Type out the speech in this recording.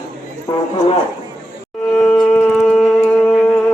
Tongthoknai.